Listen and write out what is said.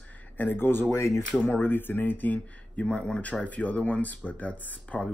and it goes away and you feel more relief than anything, you might want to try a few other ones, but that's probably